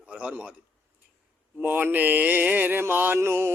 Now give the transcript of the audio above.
হর হর মহাদেব। মনের মানুষ।